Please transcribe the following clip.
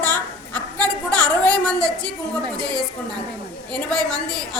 అక్కడికి కూడా 60 మంది వచ్చి కుంకుమ పూజ చేసుకున్నారు. 80 మంది.